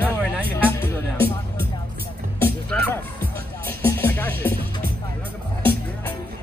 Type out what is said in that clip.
Right now you have to go down. Just step up. I got you.